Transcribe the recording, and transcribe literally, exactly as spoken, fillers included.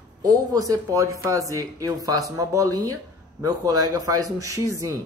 Ou você pode fazer, eu faço uma bolinha, meu colega faz um xizinho.